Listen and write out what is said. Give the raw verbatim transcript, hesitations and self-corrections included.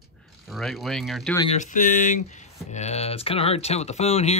The right wing are doing their thing. Yeah, it's kind of hard to tell with the phone here.